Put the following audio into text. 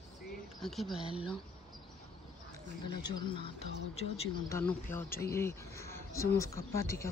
Ma che bello. Una bella giornata oggi. Oggi non danno pioggia. Ieri siamo scappati che ha